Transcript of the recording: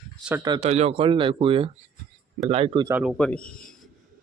Shutter તો જો ખોલી નાખ્યું છે, લાઇટો ચાલુ કરી.